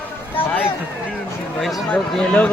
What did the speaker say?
गेलो.